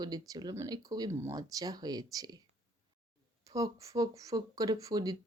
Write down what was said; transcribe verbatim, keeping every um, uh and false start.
দিচ্ছিল, মানে খুবই মজা হয়েছে। ফোক ফোক folk করে ফু দিচ্ছে।